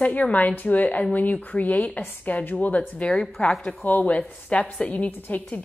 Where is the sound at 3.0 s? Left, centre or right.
Centre.